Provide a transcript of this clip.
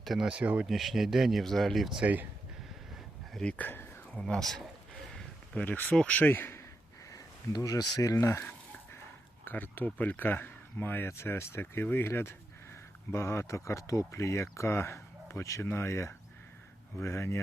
На сьогоднішній день і взагалі в цей рік у нас пересохший дуже сильно. Картопелька має це ось такий вигляд. Багато картоплі, яка починає виганяти.